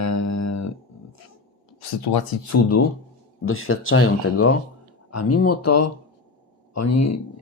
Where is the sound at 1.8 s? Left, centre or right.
Left.